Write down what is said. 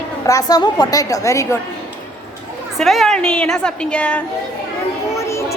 ரசமும் potato. Very good. Sivayazhini, என்ன சாப்பிட்டீங்க? பூரி.